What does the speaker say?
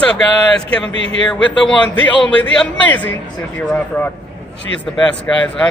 What's up, guys? Kevin B here with the one, the only, the amazing Cynthia Rothrock. She is the best, guys.